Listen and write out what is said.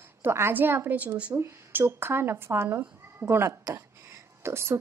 તો આજે આપણે જોઈશું ચોખ્ખા નફાનો ગુણોત્તર. તો